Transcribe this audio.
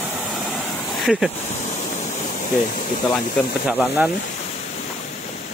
Oke, kita lanjutkan perjalanan.